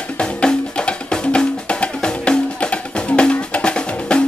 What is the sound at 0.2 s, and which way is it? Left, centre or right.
Music, centre.